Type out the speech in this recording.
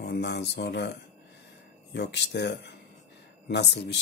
Ondan sonra yok işte nasıl bir